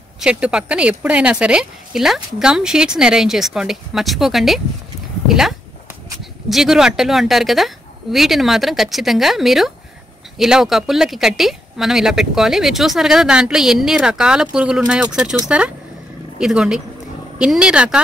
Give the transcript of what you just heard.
చెట్టు పక్కన ఎప్పుడైనా సరే ఇలా గమ్ షీట్స్ని అరేంజ్ చేసుకోండి, మర్చిపోకండి. ఇలా జిగురు అట్టలు అంటారు కదా, వీటిని మాత్రం ఖచ్చితంగా మీరు ఇలా ఒక పుల్లకి కట్టి మనం ఇలా పెట్టుకోవాలి. మీరు చూస్తున్నారు కదా దాంట్లో ఎన్ని రకాల పురుగులు ఉన్నాయో ఒకసారి చూస్తారా? ఇదిగోండి, ఇన్ని రకాల.